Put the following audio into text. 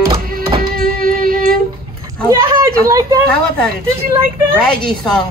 Yeah, did you like that? How about it? Did you like that? Reggae song.